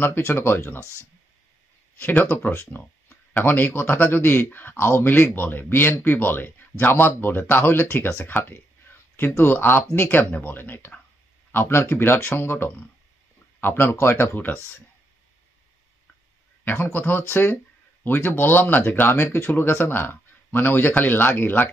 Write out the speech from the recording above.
পিছনে কয়জন আছে, সেটা তো প্রশ্ন। এখন এই কথাটা যদি আওয়ামী লীগ বলে, বিএনপি বলে, জামাত বলে, তাহলে ঠিক আছে, খাটে। কিন্তু আপনি কেমনে বলেন এটা? আপনার কি বিরাট সংগঠন? আপনার কয়টা ভোট আছে? এখন কথা হচ্ছে, ওই যে বললাম না যে গ্রামের কিছু লোক আছে না, মানে ওই যে খালি লাগে।